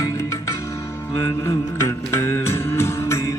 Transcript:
வண்ணம் கண்ட.